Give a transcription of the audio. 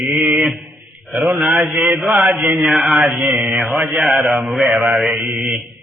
ကရုဏာရှိသောပညာအားဖြင့် ဟောကြားတော်မူခဲ့ပါ၏။